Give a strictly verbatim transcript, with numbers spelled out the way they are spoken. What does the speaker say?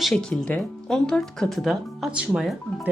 Şekilde on dört katı da açmaya.